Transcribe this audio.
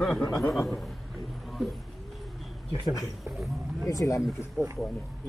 Esilämmityspolttoaine.